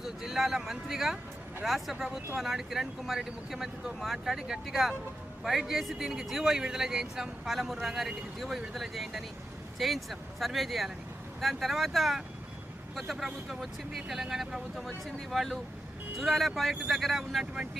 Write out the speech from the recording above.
జిల్లాల మంత్రిగా రాష్ట్ర ప్రభుత్వం నాడు కిరణ్ కుమార్ రెడ్డి ముఖ్యమంత్రితో మాట్లాడి గట్టిగా ఫైట్ చేసి దీనికి జీవో విడుదల చేయించడం, పాలమూరు రంగారెడ్డికి జీవో విడుదల చేయండి అని చేయించడం, సర్వే చేయాలని. దాని తర్వాత కొత్త ప్రభుత్వం వచ్చింది, తెలంగాణ ప్రభుత్వం వచ్చింది. వాళ్ళు జూరాల ప్రాజెక్టు దగ్గర ఉన్నటువంటి